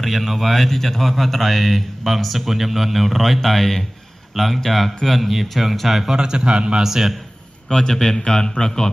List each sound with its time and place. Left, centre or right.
0.0 s speech: centre
6.1 s a man's voice: centre
6.8 s a man's voice: centre
7.7 s a man's voice: centre